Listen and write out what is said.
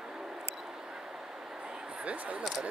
¿Ves ahí la pared?